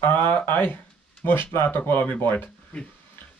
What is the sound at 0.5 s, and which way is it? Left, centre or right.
Speech, left.